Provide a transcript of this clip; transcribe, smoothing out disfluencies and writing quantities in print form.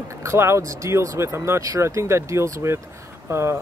Clouds deals with, I'm not sure, I think that deals with